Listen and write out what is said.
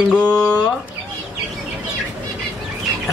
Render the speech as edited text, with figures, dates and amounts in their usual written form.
Ngo.